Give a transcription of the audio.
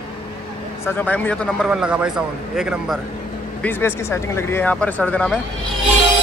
सच में भाई मुझे तो नंबर 1 लगा भाई साउंड, एक नंबर। 20 बेस की सेटिंग लग रही है यहाँ पर सरधना में।